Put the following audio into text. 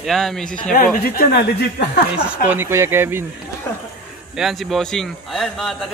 Yan, misis niya po. Legit yan ah, legit. Misis po ni Kuya Kevin. Ayan, si Bossing. Ayan, mga taga.